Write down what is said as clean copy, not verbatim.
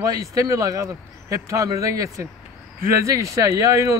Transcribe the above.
İstemiyorlar kadın. Hep tamirden geçsin. Düzelecek işler. Ya ayın.